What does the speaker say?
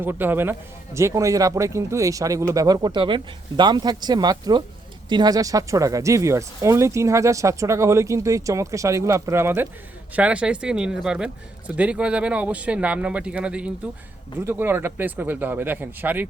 করতে হবে না, যে কোনো এজের আপুরে কিন্তু এই শাড়িগুলো ব্যবহার করতে পারবেন। দাম থাকছে মাত্র 3700 টাকা। জি ভিউয়ার্স, অনলি 3700 টাকা হলে কিন্তু এই চমৎকার শাড়িগুলো আপনারা আমাদের সায়রা শাড়িজ থেকে নিয়ে নিতে পারবেন। তো দেরি করা যাবে না, অবশ্যই নাম, নাম্বার, ঠিকানা দিয়ে কিন্তু দ্রুত করে অর্ডারটা প্লেস করে ফেলতে হবে। দেখেন শাড়ির।